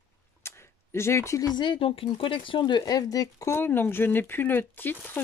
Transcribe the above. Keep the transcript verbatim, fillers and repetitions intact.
J'ai utilisé donc une collection de F Deco, donc je n'ai plus le titre.